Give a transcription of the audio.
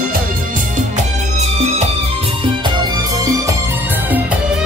(no speech)